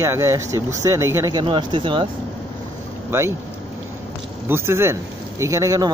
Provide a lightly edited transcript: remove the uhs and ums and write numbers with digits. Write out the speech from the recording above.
আগে আসছে, বুঝছেন এখানে কেন আসতেছে মাছ ভাই? বুঝতেছেন এখানে কেন?